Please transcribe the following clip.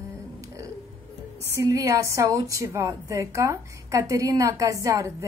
Σίλβια Σαότσεβα 10, Κατερίνα Καζάρ.